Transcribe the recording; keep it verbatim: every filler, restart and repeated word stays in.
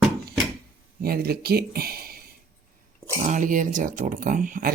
ഇനി അതിലേക്ക് നാളികേരം ചേർത്ത് കൊടുക്കാം. അര.